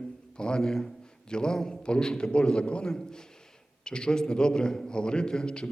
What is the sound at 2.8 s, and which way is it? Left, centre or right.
A man's voice, centre.